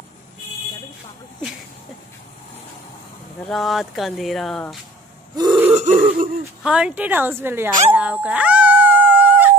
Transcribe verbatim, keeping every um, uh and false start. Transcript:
रात का अंधेरा, हॉन्टेड हाउस में ले आ रहे हैं आपका।